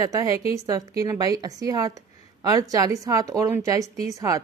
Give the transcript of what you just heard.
जाता है कि इस दरख्त की लंबाई 80 हाथ, अर्ज़ 40 हाथ और ऊंचाई 30 हाथ।